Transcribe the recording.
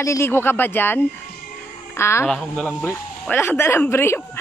Maliligo ka ba dyan? Ah? Wala akong dalang brief. Wala kang dalang brief.